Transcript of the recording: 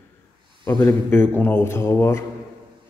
Bax belə bir böyük qonaq otağı var.